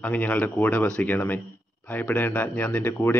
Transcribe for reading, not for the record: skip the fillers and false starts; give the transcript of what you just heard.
അങ്ങ് ഞങ്ങളുടെ കൂടെ വസിക്കണമേ. ഭയപ്പെടേണ്ട, ഞാൻ നിന്റെ കൂടെ.